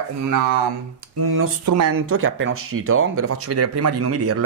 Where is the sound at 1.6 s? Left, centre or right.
Right.